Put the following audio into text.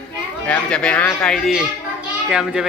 แกมจะไปหาใครดี แกมจะไป